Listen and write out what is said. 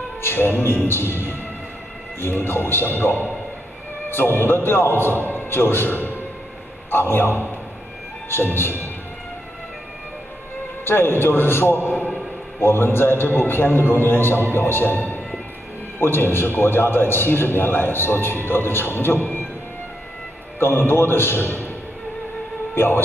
全民记忆，迎头相撞，总的调子就是昂扬、深情。这也就是说，我们在这部片子中间想表现的，不仅是国家在70年来所取得的成就，更多的是表。